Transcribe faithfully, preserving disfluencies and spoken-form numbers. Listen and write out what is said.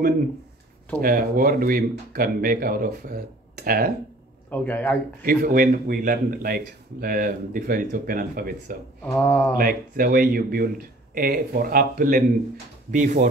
Common uh, word we can make out of uh, ጠ Okay, I if when we learn like the different Ethiopian alphabets. So ah like the way you build A for apple and B for.